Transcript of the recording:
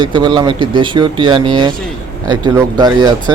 দেখতে পেলাম একটি দেশীয় টিয়া নিয়ে একটি লোক দাঁড়িয়ে আছে।